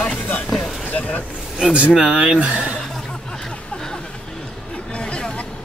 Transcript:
It's 9.